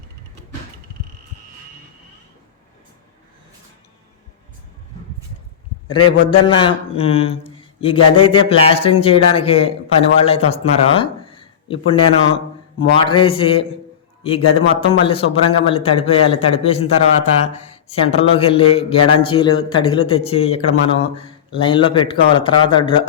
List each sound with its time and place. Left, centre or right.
6.1 s a man's voice: centre
18.0 s a man's voice: centre